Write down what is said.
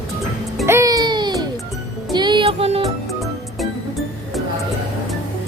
Eh! Di ako na.